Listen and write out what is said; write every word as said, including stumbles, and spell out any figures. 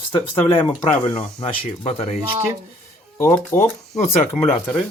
Вста- Вставляємо правильно наші батареєчки. Вау. Оп-оп. Ну, це акумулятори.